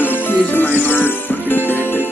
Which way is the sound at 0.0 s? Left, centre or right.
Left.